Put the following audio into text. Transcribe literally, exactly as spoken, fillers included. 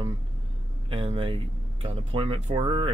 And they got an appointment for her.